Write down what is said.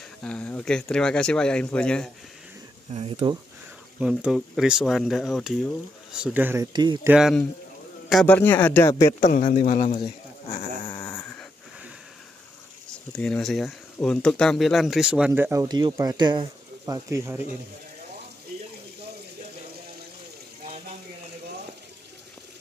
Nah, oke, terima kasih Pak ya infonya. Nah, itu untuk Riswanda Audio sudah ready dan kabarnya ada battle nanti malam Mas. Nah, seperti ini Mas ya. Untuk tampilan Riswanda Audio pada pagi hari ini.